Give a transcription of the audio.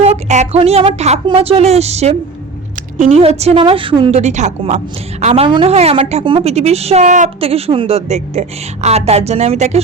হোক, এখনই আমার ঠাকুমা চলে এসছে। ইনি হচ্ছেন আমার সুন্দরী ঠাকুমা। আমার মনে হয় আমার ঠাকুমা পৃথিবীর সব থেকে সুন্দর দেখতে, আর তার জন্য আমি তাকে